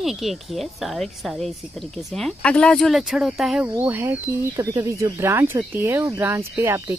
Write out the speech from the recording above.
है कि एक ही है, सारे के सारे इसी तरीके से हैं। अगला जो लक्षण होता है वो है कि कभी कभी जो ब्रांच होती है वो ब्रांच पे आप देख